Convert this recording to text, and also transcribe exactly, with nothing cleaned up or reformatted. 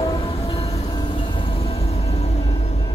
(no speech)